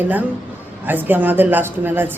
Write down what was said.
এলাম। আজকে আমাদের লাস্ট মেলা।